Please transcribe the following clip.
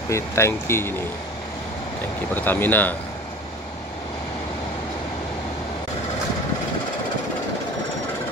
Tangki ini, tangki Pertamina.